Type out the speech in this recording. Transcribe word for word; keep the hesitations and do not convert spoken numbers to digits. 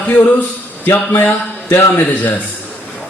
Yapıyoruz, yapmaya devam edeceğiz.